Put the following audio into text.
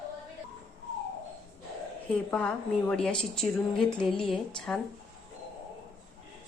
हे पहा, मी वडी अशी चिरून घेतलेली आहे छान.